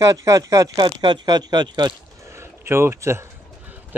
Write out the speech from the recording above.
Chodź, chodź, chodź, chodź, chodź, chodź, chodź, chodź. W czołówce.